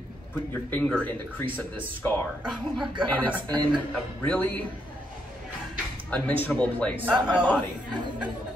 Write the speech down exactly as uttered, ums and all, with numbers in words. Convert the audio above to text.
Put your finger in the crease of this scar. Oh my God. And it's in a really unmentionable place on my body.